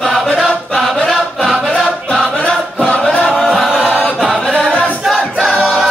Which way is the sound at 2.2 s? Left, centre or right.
Left.